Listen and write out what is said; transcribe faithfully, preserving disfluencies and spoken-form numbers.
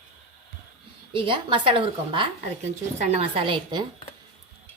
ಈಗ ಮಸಾಲೆ ಹುರ್ಕೊಂಬ. ಅದಕ್ಕೆ ಒಂಚೂರು ಸಣ್ಣ ಮಸಾಲೆ ಇತ್ತು.